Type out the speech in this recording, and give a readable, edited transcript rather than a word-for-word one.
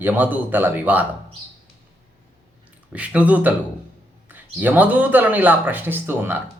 యమదూతల వివాదం. విష్ణుదూతలు యమదూతలను ఇలా ప్రశ్నిస్తూ ఉన్నారు.